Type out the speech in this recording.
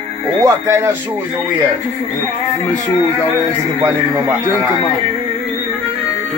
What kind of shoes you wear? See my shoes I wear. See on him number. Gentleman.